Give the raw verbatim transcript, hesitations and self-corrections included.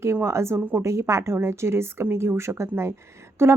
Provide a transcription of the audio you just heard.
किंवा अजून कुठेही पाठवण्याची रिस्क मी घेऊ शकत नाही. तुला.